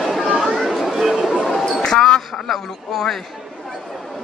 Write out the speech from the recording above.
Thla an la uluk aw hei.